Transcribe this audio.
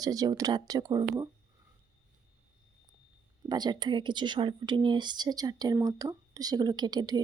যেহেতু রাত্রে করব। বাজার থেকে কিছু সরপুঁটি নিয়ে এসছে 4টের মতো, তো সেগুলো কেটে ধুয়ে।